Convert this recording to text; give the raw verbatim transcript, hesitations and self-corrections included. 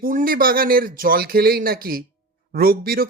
পুন্ডি বাগানের জল খেলেই নাকি রোগ বিরোগ।